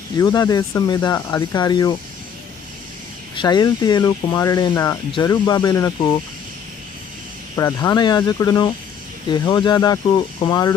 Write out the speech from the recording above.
యూదా దేశం మీద అధికారియు షయల్తీయేలు కుమారుడైన జెరుబ్బాబెలునకు ప్రధాన యాజకుడును యెహోజాదాకు కుమారుడు.